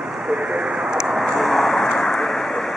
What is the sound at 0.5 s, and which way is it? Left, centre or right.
Vehicle, centre.